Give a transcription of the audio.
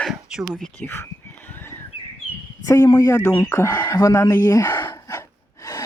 Чоловіків. Це є моя думка, вона не є.